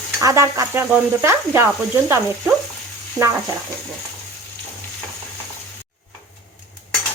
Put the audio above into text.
আদার কাঁচা গন্ধটা যাওয়া পর্যন্ত আমি একটু নাড়াচাড়া করব।